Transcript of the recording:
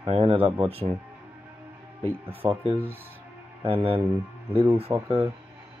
I ended up watching Meet the Fockers and then Little Focker.